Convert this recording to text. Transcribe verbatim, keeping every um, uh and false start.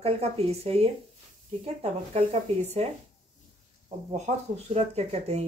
कल का पीस है ये, ठीक है, तवक्कल का पीस है और बहुत खूबसूरत क्या कहते हैं।